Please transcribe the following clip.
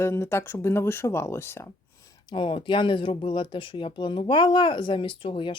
Не так, щоб і навишивалося. От, я не зробила те, що я планувала. Замість цього я